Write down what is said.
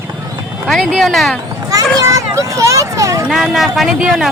পানি দিও না। না না, পানি দিও না।